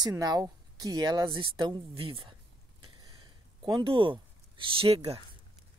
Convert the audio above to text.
Sinal que elas estão vivas. Quando chega